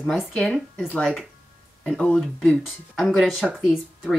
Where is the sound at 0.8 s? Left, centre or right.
Centre.